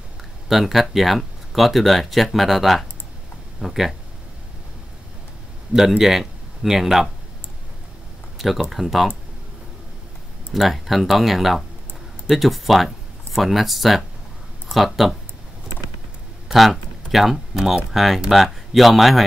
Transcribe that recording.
Tên khách giảm, có tiêu đề check my data. Ok. Định dạng ngàn đồng cho cột thanh toán. Đây, thanh toán ngàn đồng. Click chuột phải, format cell, custom, thăng chấm 123 do máy hoàn.